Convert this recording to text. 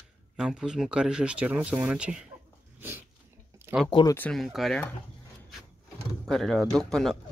I-am pus mâncare și ăștia nu să mănânce. Acolo țin mâncarea care le aduc până.